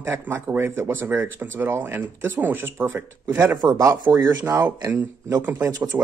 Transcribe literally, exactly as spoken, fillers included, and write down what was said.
Compact microwave that wasn't very expensive at all, and this one was just perfect. We've had it for about four years now, and no complaints whatsoever.